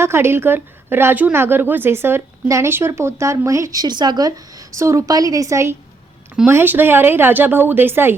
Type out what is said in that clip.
Khadilkar, Raju Nagargoje sir, Dnyaneshwar Poddar, Mahesh Kshirsagar, सौ रुपाली देसाई, महेश दह्यारे, राजाभाऊ देसाई.